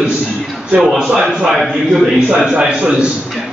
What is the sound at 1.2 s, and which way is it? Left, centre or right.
A man's voice, centre.